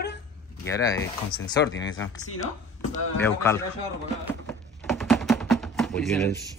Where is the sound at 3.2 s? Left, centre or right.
Centre.